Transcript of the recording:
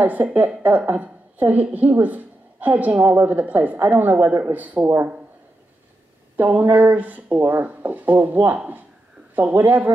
So he was hedging all over the place. I don't know whether it was for donors or what, but whatever.